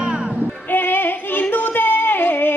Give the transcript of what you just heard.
Egin dute.